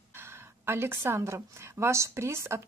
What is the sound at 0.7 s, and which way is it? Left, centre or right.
A woman's voice, right.